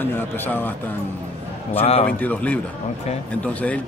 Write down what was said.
Años ya pesaba hasta en 122 libras. Entonces él